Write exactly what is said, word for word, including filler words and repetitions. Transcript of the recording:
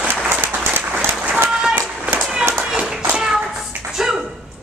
My family counts too.